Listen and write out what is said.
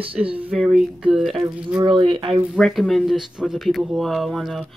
This is very good. I recommend this for the people who want to